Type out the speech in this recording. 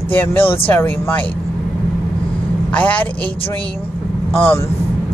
Their military might. I had a dream.